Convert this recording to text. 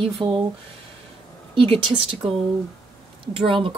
Evil, egotistical drama.